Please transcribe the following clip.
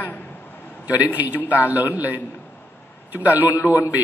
Cho đến khi chúng ta lớn lên, chúng ta luôn luôn bị.